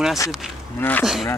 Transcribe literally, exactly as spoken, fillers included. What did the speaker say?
مناسب مناسب مناسب.